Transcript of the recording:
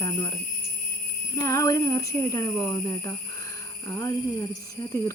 പറഞ്ഞു. അങ്ങനെ ആ ഒരു നേർച്ചയായിട്ടാണ് പോകുന്നത് കേട്ടോ. ആ ഒരു നേർച്ച.